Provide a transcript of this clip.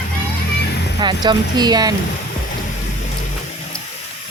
หาดจอมเทียน